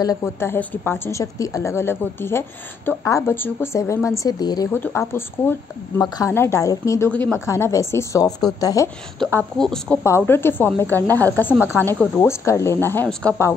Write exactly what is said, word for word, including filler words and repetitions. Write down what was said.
अलग होता है, उसकी पाचन शक्ति अलग अलग होती है। तो आप बच्चों को सेवन मंथ से दे रहे हो तो आप उसको मखाना डायरेक्ट नहीं दोगे, क्योंकि मखाना वैसे ही सॉफ्ट होता है। तो आपको उसको पाउडर के फॉर्म में करना है, हल्का सा मखाने को रोस्ट कर लेना है, उसका पाउडर।